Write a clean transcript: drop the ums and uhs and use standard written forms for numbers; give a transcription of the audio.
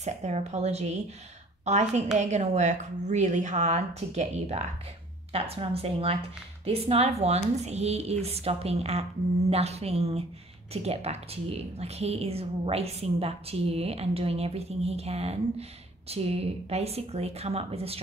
Accept their apology. I think they're going to work really hard to get you back. That's what I'm saying. Like this Knight of Wands, he is stopping at nothing to get back to you. Like he is racing back to you and doing everything he can to basically come up with a